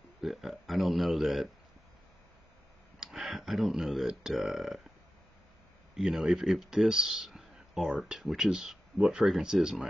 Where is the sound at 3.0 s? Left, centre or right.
Centre.